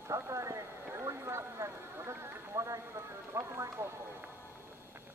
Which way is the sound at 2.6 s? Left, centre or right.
Right.